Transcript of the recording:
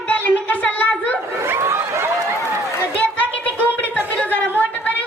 द्यायला मी कशाला लाजू? देता किती कोंबडीचं पिलू, जरा मोठं तरी.